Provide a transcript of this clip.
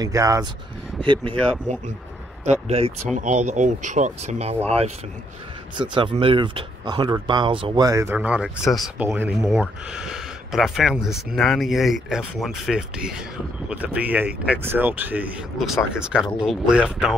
And guys hit me up wanting updates on all the old trucks in my life, and since I've moved 100 miles away, they're not accessible anymore. But I found this 98 F-150 with the V8 XLT. Looks like it's got a little lift on.